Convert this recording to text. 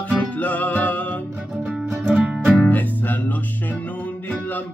Chocolat. Es erloschen nun die Lampe.